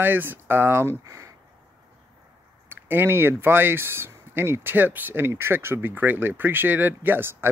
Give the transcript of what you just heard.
Guys, any advice, any tips, any tricks would be greatly appreciated. Yes, I